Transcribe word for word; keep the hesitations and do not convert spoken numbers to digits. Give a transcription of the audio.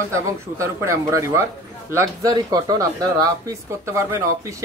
এবং সুতার উপর embroidery work, luxury cotton. আপনারা রাফ ইউজ করতে পারবেন, অফিসে।